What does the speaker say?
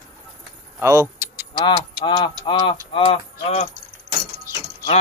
आओ। आ आ आ आ आ।